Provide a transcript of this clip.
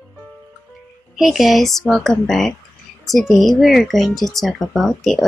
Hey guys, welcome back. Today we are going to talk about the